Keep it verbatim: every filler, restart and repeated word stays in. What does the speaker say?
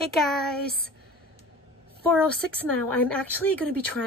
Hey guys, four oh six now. I'm actually gonna be trying